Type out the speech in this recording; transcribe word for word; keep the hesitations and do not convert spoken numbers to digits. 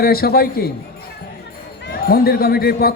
সবাইকে মন্দির কমিটির পক্ষ।